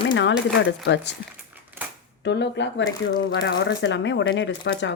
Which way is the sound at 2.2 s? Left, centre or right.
Left.